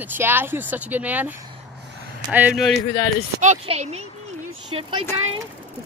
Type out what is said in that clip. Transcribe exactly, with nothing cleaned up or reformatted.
The chat, he was such a good man. I have no idea who that is. Okay, maybe you should play Giant.